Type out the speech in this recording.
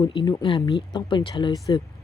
ลอินุงามิต้องเป็นเชลยศึก